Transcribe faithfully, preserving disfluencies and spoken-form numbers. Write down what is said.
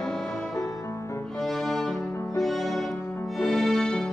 (no speech)